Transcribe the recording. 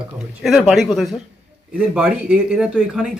রাখা হয়েছে। এদের বাড়ি কোথায় স্যার? এদের বাড়ি, এরা তো এখানেই।